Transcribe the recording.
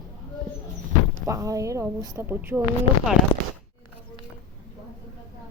পায়ের অবস্থা প্রচণ্ড খারাপ।